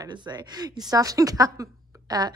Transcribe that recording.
To say. You stopped and got at.